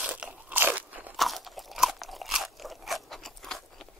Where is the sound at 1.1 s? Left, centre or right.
Centre.